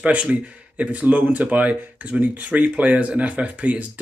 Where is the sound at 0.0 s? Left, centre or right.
Right.